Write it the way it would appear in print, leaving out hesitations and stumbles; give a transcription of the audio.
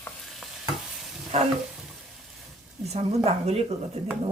한 2, 3분도 안 걸릴 것 같은데.